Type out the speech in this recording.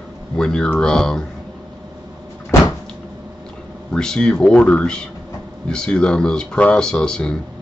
When you receive orders, you see them as processing.